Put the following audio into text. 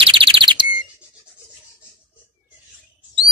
(no speech)